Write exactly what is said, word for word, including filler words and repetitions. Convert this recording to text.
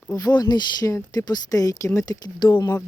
Вогнище типу стейки. Ми такі вдома.